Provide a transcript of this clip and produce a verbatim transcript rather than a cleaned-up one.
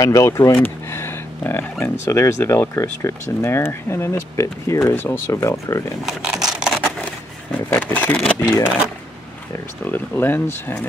Velcroing. Uh, and so there's the Velcro strips in there, and then this bit here is also Velcroed in. And in fact, the shoot the uh, there's the little lens, and